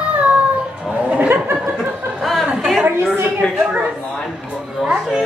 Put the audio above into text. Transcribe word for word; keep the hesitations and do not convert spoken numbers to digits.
Oh. Um, Are you There's a singing picture online. One girl said.